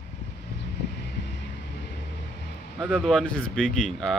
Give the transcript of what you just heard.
Not that one is begging.